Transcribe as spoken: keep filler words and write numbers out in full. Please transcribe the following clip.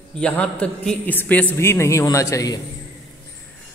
यहाँ तक कि स्पेस भी नहीं होना चाहिए।